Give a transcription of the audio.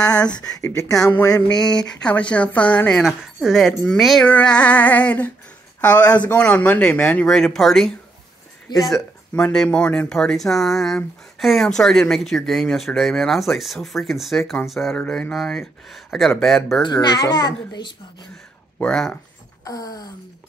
If you come with me, have some fun and let me ride. How's it going on Monday, man? You ready to party? Yeah. Is it Monday morning party time? Hey, I'm sorry I didn't make it to your game yesterday, man. I was like so freaking sick on Saturday night. I got a bad burger or something. Tonight I have a baseball game. Where at?